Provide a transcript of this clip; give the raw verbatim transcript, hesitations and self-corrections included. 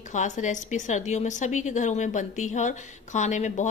खास रेसिपी सर्दियों में सभी के घरों में बनती है और खाने में बहुत।